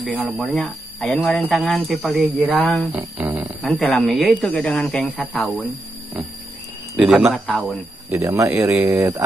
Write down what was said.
Di ngalemburnya aya nu ngarencangan ti palih girang. Ngan teh lami ieu itu gedangan keng satahun. Di dia mah tahun. Di dia mah irit.